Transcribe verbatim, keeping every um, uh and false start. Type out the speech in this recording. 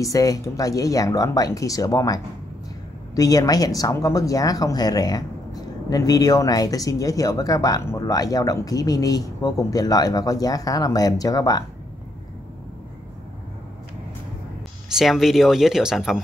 xê, chúng ta dễ dàng đoán bệnh khi sửa bo mạch. Tuy nhiên máy hiện sóng có mức giá không hề rẻ. Nên video này tôi xin giới thiệu với các bạn một loại dao động ký mini vô cùng tiện lợi và có giá khá là mềm cho các bạn. Xem video giới thiệu sản phẩm.